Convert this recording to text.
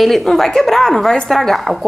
Ele não vai quebrar, não vai estragar.